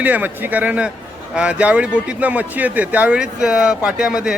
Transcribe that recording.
आहे मच्छी, कारण ज्यावेळी बोटीतनं मच्छी येते त्यावेळीच पाट्यामध्ये.